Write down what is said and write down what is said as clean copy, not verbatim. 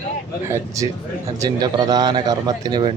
ഹജ്ജിന്റെ പ്രധാന കർമ്മത്തിന് വേണ്ടി.